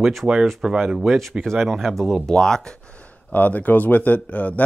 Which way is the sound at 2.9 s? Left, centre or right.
Left.